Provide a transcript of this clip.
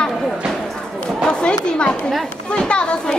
有水井嘛？最大的水。